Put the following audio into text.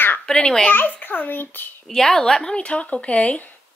But anyway. Yeah, let mommy talk, okay?